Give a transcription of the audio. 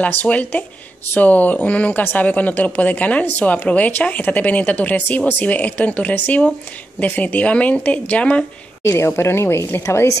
La suerte. So, uno nunca sabe cuándo te lo puedes ganar. So, aprovecha, estate pendiente a tu recibo. Si ves esto en tu recibo, definitivamente llama video. Pero anyway, le estaba diciendo.